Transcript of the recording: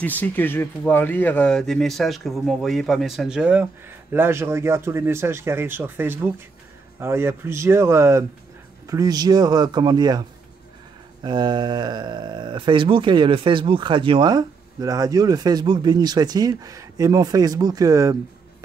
Ici que je vais pouvoir lire des messages que vous m'envoyez par Messenger. Là, je regarde tous les messages qui arrivent sur Facebook. Alors, il y a plusieurs, comment dire, Facebook, hein, il y a le Facebook Radio 1 de la radio, le Facebook Béni soit-il, et mon Facebook.